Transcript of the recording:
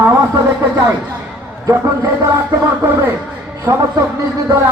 আওয়াজটা দেখতে চাই। যখন যে দল আক্রমণ করবে, সমর্থক নিজ নিজ দলে।